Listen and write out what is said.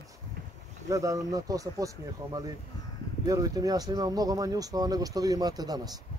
Gleda na to sa podsmijehom, ali vjerujte mi, ja sam imao mnogo manje uslova nego što vi imate danas.